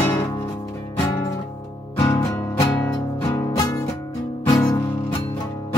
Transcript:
(no speech)